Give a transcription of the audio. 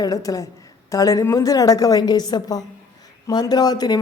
இடத்துல தலை நிமிர்ந்து நடக்க வைங்க ஏசப்பா. மந்திரவாதத்தை.